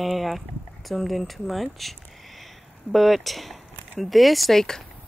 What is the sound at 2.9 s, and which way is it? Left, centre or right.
Speech, centre.